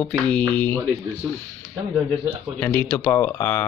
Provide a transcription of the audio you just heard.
Kopi. What is Gerson? Kami doon, Gerson. Ako, Nandito po.